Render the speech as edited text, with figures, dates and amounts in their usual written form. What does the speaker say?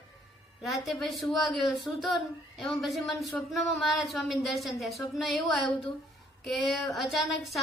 રાતે પછી સુવા ગયો, સૂતો ને એમાં પછી મને સ્વપ્નમાં મહારાજ સ્વામીના દર્શન થયા. સ્વપ્ન એવું આવ્યું હતું કે અચાનક.